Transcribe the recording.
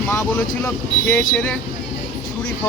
মা বলেছিল খেয়ে সেরে ছুরি।